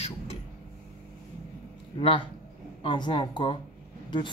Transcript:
Choqué. Là, on voit encore d'autres.